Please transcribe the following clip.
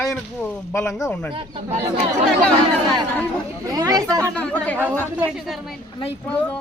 ఆయనకు బలంగా ఉండండి. ఇప్పుడు.